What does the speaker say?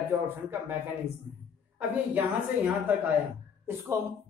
Absorption का mechanism है। अब ये यहां से यहां तक आया, इसको हम